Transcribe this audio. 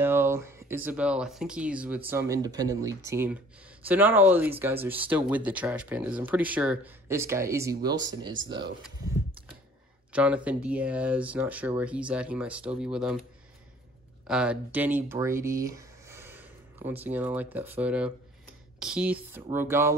Isabel, I think he's with some independent league team. So not all of these guys are still with the Trash Pandas. I'm pretty sure this guy, Izzy Wilson, is, though. Jonathan Diaz, not sure where he's at. He might still be with them. Denny Brady. Once again, I like that photo. Keith Rogalo.